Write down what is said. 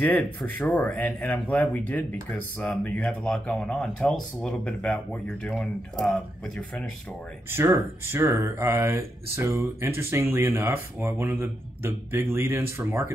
Did, for sure, and I'm glad we did because you have a lot going on. Tell us a little bit about what you're doing with your Finish story. Sure. So interestingly enough, one of the big lead-ins for Market.